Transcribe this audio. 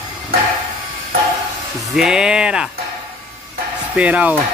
Zera. Esperar o.